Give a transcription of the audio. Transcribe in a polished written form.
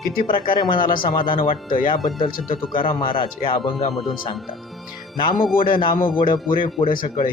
किती प्रकारे मनाला समाधान वाटतं याबद्दल संत तुकाराम महाराज या अभंगामधून सांगतात. नाम गोड नाम गोड पुरे कोड सकळ.